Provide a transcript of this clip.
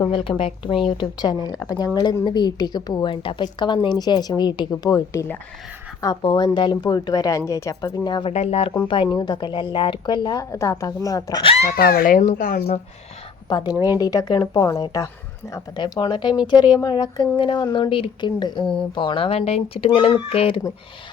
Welcome back to my YouTube channel. അപ്പോൾ ഞങ്ങൾ ഇന്ന് വീട്ടിലേക്ക് പോവാണ്. അപ്പോൾ ഇക്ക വന്നതിന് ശേഷം വീട്ടിലേക്ക് പോയിട്ടില്ല. അപ്പോൾ എന്തായാലും പോയിട്ട് വരാമെന്ന് ചോദിച്ചു. അപ്പോൾ പിന്നെ അവിടെ എല്ലാവർക്കും പനിയും ഇതൊക്കെ അല്ലേ, എല്ലാവർക്കും അല്ല, താത്താക്ക് മാത്രം. അപ്പോൾ അവളെ ഒന്ന് കാണണം. അപ്പോൾ അതിന് വേണ്ടിയിട്ടൊക്കെയാണ് പോണേ കേട്ടോ. അപ്പോൾ അതേ പോണ ടൈമിൽ ചെറിയ മഴയൊക്കെ ഇങ്ങനെ വന്നുകൊണ്ടിരിക്കുന്നുണ്ട്. പോണ വേണ്ട വെച്ചിട്ട് ഇങ്ങനെ നിൽക്കുകയായിരുന്നു.